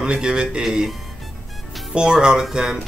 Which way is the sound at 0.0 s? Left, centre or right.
Centre.